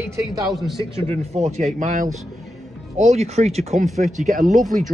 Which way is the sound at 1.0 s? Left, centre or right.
Right.